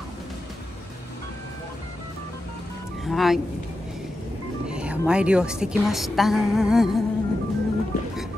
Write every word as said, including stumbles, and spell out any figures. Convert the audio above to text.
はい、えー、お参りをしてきました。